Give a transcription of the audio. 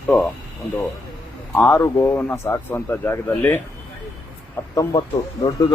ಒಂದು 6 ಗೋವನ್ನು ಸಾಗಿಸುವಂಥ ಜಾಗದಲ್ಲಿ 19 ದೊಡ್ಡ.